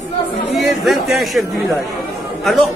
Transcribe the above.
Il y ait 21 chefs du village. Alors.